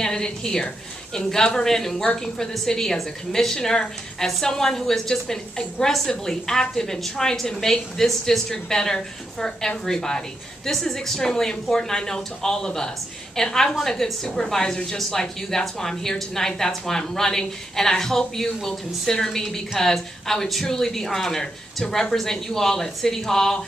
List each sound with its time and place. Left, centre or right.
0.0 s a woman's voice: centre